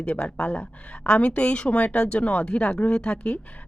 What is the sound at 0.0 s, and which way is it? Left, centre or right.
A woman's voice, left.